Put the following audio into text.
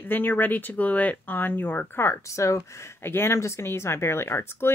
Then you're ready to glue it on your card. So again, I'm just going to use my Bearly Arts glue.